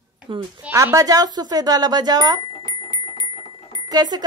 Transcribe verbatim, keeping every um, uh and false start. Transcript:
हम्म, आप बजाओ, सफेद वाला बजाओ आप। कैसे?